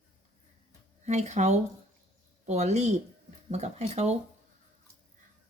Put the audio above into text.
ให้เขา ตัวรีบเหมือนกับให้เขา